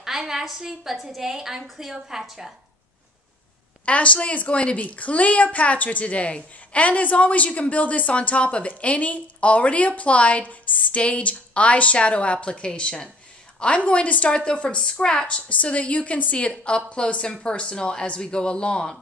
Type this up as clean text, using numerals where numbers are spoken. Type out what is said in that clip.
I'm Ashley, but today I'm Cleopatra. Ashley is going to be Cleopatra today. And as always, you can build this on top of any already applied stage eyeshadow application. I'm going to start though from scratch so that you can see it up close and personal as we go along.